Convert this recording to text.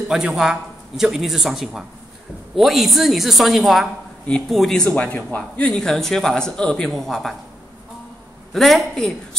完全花，你就一定是双性花。我已知你是双性花，你不一定是完全花，因为你可能缺乏的是萼片或花瓣，对不对？